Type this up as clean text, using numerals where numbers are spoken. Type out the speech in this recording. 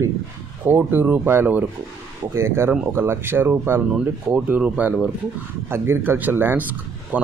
కోటి రూపాయల వరకు, ఒక ఎకరం 1 లక్ష రూపాయల నుండి కోటి రూపాయల వరకు అగ్రికల్చర్ ల్యాండ్స్.